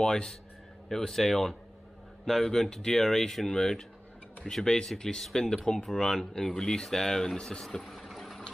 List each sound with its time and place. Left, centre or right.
0.0 s speech: centre
7.8 s vehicle: centre